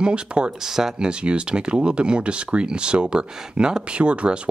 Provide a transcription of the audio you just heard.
The most part, satin is used to make it a little bit more discreet and sober. Not a pure dress.